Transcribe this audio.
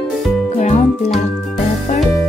Ground black pepper.